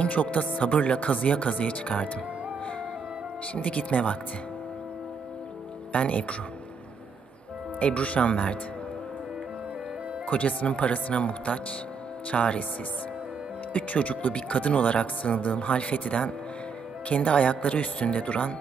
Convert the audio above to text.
En çok da sabırla kazıya kazıya çıkardım. Şimdi gitme vakti. Ben Ebru. Ebru Şanverdi. Kocasının parasına muhtaç, çaresiz, üç çocuklu bir kadın olarak sığındığım Halfeti'den kendi ayakları üstünde duran